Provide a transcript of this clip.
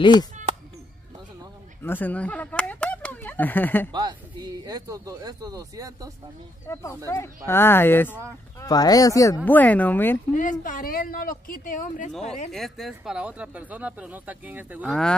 Feliz. No se enojan. No se enojan. Va, y estos 200 también. Ay, es. Para ellos sí es bueno, miren. Es para él, no lo quite, hombre, es no, para él. Este es para otra persona, pero no está aquí en este grupo. Ah.